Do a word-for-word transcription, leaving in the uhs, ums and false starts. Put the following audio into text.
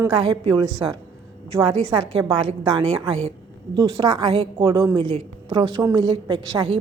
रंग आहे पिवळसर, ज्वारीसारखे बारीक दाणे आहेत. दुसरा आहे कोडो मिलेट. प्रोसो मिलेटपेक्षाही.